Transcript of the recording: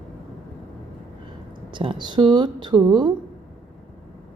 자, 수, to.